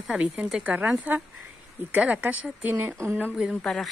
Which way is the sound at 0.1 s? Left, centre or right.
Centre.